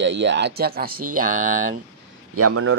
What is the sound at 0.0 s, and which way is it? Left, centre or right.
Speech, right.